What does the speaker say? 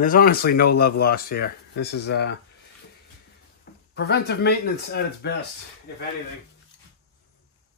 There's honestly no love lost here. This is preventive maintenance at its best, if anything.